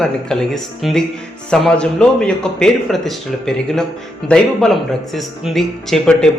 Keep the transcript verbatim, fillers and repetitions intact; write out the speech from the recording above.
కలిగిస్తుంది. సమాజంలో మీ యొక్క పేరు ప్రతిష్టలు పెరిగిన దైవ బలం రక్షిస్తుంది. చేపట్టే.